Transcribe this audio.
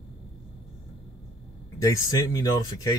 They sent me notification.